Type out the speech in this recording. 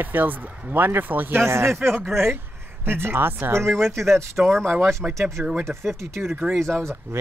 It feels wonderful here. Doesn't it feel great? That's awesome. When we went through that storm, I watched my temperature. It went to 52 degrees. I was like,